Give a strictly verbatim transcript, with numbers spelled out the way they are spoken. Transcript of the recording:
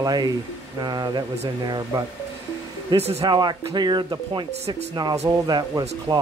A uh, that was in there. But this is how I cleared the point six nozzle that was clogged.